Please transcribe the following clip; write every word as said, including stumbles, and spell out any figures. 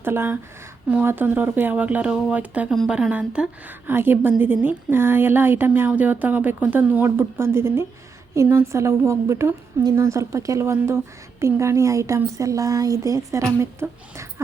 ಅಲ್ಲ ಮೂವತ್ತೊಂದರವರೆಗೂ ಯಾವಾಗಲಾರು ಹೋಗಿ ತಗೊಂಬರೋಣ ಅಂತ ಹಾಗೆ ಬಂದಿದ್ದೀನಿ. ಎಲ್ಲ ಐಟಮ್ ಯಾವ್ದು ಯಾವ್ದು ತೊಗೋಬೇಕು ಅಂತ ನೋಡ್ಬಿಟ್ಟು ಬಂದಿದ್ದೀನಿ. ಇನ್ನೊಂದು ಸಲ ಹೋಗ್ಬಿಟ್ಟು ಇನ್ನೊಂದು ಸ್ವಲ್ಪ ಕೆಲವೊಂದು ಪಿಂಗಾಣಿ ಐಟಮ್ಸ್ ಎಲ್ಲ ಇದೆ ಸೆರಾಮಿಕ್ದು.